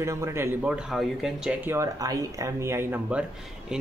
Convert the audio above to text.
Video I'm going to tell you about how you can check your IMEI number in